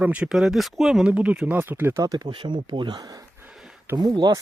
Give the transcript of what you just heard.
Чи передискуємо, вони будуть у нас тут літати по всьому полю. Тому, власне,